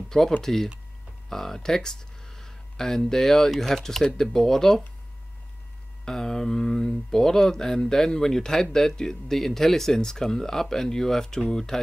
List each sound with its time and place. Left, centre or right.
0.4 s speech: centre
6.0 s speech: centre